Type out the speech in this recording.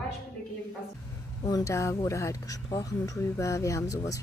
Beispiele geben, was Und da wurde halt gesprochen drüber. Wir haben sowas.